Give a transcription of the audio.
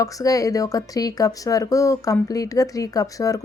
అప్రాక్స్గా ఇది ఒక 3 కప్స్ వరకు, కంప్లీట్గా 3 కప్స్ వరకు.